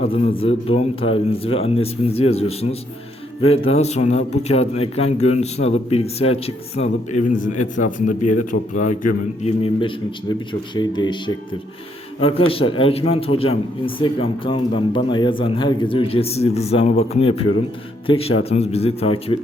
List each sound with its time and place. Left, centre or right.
0.0 s a man's voice: left